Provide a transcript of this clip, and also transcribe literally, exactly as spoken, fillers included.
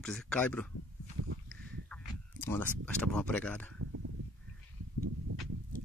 Caibro. Uma das as tábuas pregadas.